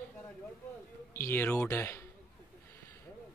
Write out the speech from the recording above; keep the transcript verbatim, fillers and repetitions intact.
ये रोड है।